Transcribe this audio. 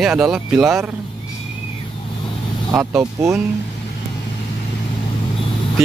Ini adalah pilar ataupun